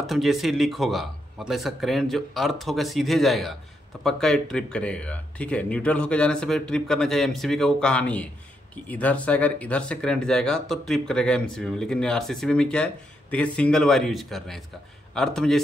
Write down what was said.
अर्थ में जैसे ही लीक होगा, मतलब इसका करंट जो अर्थ होकर सीधे जाएगा तो पक्का ये ट्रिप करेगा, ठीक है। न्यूट्रल होकर जाने से पहले ट्रिप करना चाहिए एमसीबी का, वो कहानी है कि इधर से अगर इधर से करंट जाएगा तो ट्रिप करेगा एमसीबी में, लेकिन आरसीसीबी में क्या है, देखिए single wire use कर रहे हैं इसका। अर्थ में जैसे।